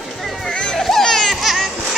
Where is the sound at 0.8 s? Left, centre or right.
Centre.